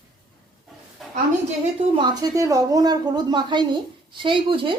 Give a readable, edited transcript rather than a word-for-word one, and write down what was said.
আমি যেহেতু মাছেতে লবণ আর হলুদ মাখাইনি, সেই বুঝে।